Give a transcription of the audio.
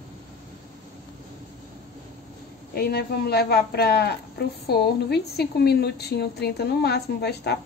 E aí nós vamos levar pro forno, 25 minutinhos, 30 no máximo, vai estar